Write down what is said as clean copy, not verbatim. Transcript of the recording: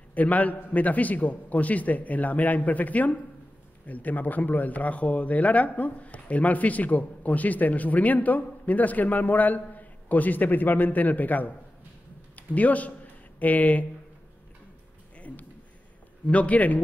El mal metafísico consiste en la mera imperfección, el tema, por ejemplo, del trabajo de Lara, ¿no? El mal físico consiste en el sufrimiento, mientras que el mal moral consiste principalmente en el pecado. Dios no quiere ningún